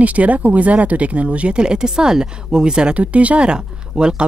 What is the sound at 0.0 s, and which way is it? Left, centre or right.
Speech, right.